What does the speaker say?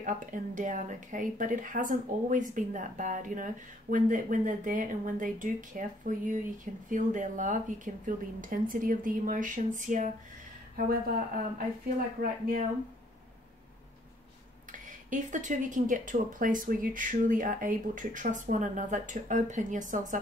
Up and down, okay? But it hasn't always been that bad, you know. When they're there and when they do care for you, you can feel their love, you can feel the intensity of the emotions here. However, I feel like right now, if the two of you can get to a place where you truly are able to trust one another, to open yourselves up.